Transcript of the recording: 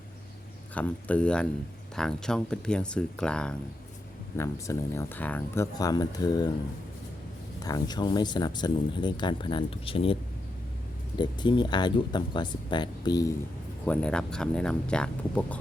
คำเตือนทางช่องเป็นเพียงสื่อกลาง นำเสนอแนวทางเพื่อความบันเทิง ทางช่องไม่สนับสนุนให้เล่นการพนันทุกชนิด เด็กที่มีอายุต่ำกว่า 18 ปี ควรได้รับคำแนะนำจากผู้ปกครอง